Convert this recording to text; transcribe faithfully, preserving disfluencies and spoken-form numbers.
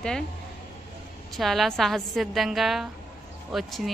చాలా సహజ సిద్ధంగా వచ్చినాయి.